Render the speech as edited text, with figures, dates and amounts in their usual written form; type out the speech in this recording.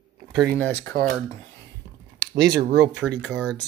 Pretty nice card. These are real pretty cards.